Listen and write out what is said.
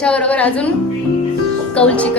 त्याच्याबरोबर अजून कौल चिकन.